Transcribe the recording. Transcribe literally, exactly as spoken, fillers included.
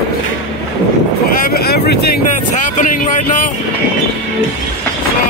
For ev- everything that's happening right now. So.